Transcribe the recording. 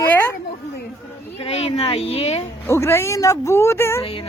Україна є. Україна буде. Україна.